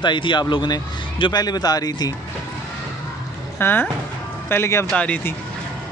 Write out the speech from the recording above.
बताई थी आप लोगों ने जो पहले बता रही थी? हाँ, पहले क्या बता रही थी?